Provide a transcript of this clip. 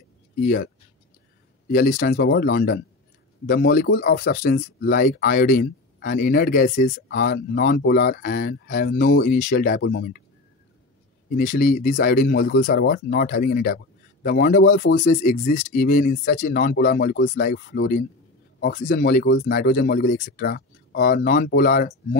EL. L stands for what? London. The molecule of substance like iodine and inert gases are non-polar and have no initial dipole moment. Initially, these iodine molecules are what? Not having any dipole. The van der Waals forces exist even in such a non-polar molecules like fluorine, oxygen molecules, nitrogen molecules, etc., or non-polar.